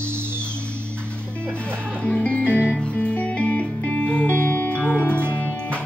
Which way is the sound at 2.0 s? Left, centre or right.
Left.